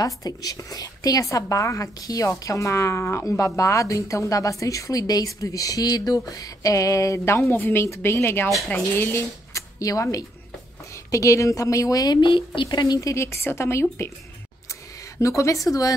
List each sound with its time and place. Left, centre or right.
0.0 s a woman's voice: left
8.5 s speech: centre
8.9 s a woman's voice: left
9.5 s a sound: left
11.1 s a woman's voice: left
13.1 s a woman's voice: left
15.1 s a woman's voice: left